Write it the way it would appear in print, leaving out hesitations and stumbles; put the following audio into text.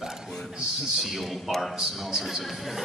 Backwards, seal barks, and all sorts of.